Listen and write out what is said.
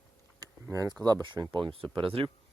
Я не сказав би, що він повністю перезрів.